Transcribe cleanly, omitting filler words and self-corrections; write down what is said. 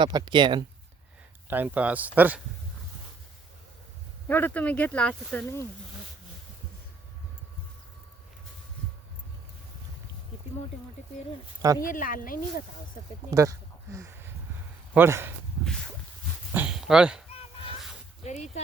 पटक्यान timepass तर. एवढं तुम्ही घेतलं असं तर नाही. किती मोठे मोठे पेरू आहे ना. हा. आणि हे लाल नाही निघत अहो, सफेद नाही. धर, वड वड. घरी.